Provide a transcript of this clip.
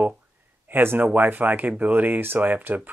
Has no Wi-Fi capability, so I have to